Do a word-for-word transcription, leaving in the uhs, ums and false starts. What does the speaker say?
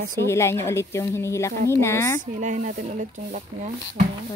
Hihilahin nyo ulit yung hinihila kanina. Tapos, hilahin natin ulit yung lock niya. Para.